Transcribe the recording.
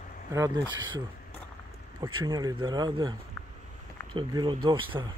Radnici su počinjali da rade. To je bilo dosta.